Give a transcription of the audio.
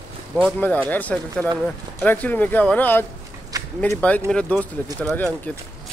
बहुत मज़ा आ रहा है यार साइकिल चलाने में। और एक्चुअली में क्या हुआ ना, आज मेरी बाइक मेरे दोस्त लेके चला गया अंकित।